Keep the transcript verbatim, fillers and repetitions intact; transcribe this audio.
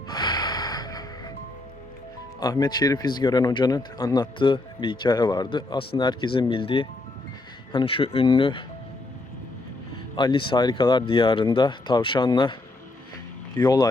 Ahmet Şerif İzgören Hoca'nın anlattığı bir hikaye vardı. Aslında herkesin bildiği, hani şu ünlü Alice Harikalar Diyarı'nda tavşanla yol